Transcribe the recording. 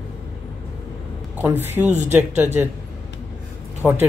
Confused একটা যে থটের।